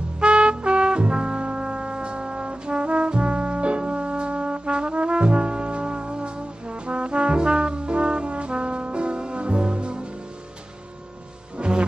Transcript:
(no speech)